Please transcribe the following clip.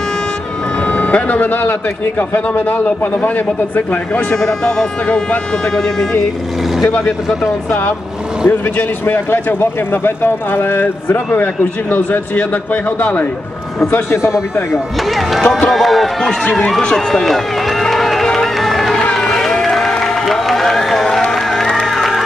Fenomenalna technika, fenomenalne opanowanie motocykla. Jak on się wyratował z tego upadku, tego nie wie nikt. Chyba wie tylko to on sam. Już widzieliśmy, jak leciał bokiem na beton, ale zrobił jakąś dziwną rzecz i jednak pojechał dalej. No coś niesamowitego. Kontrował, odpuścił i wyszedł z tego.